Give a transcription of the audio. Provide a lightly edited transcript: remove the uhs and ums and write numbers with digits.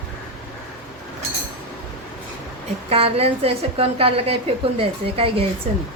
एक कारल्यांचं असं कण काढलं काही फेकून द्यायचं, काही घ्यायचं नाही.